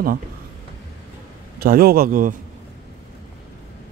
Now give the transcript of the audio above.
자, 요가 그.